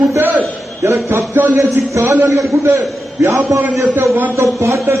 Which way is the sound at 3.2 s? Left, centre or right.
Right.